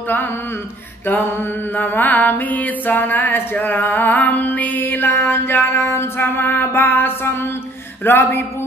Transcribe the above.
तं नमामि शनैश्चरं। नीलाञ्जनं समाभासं।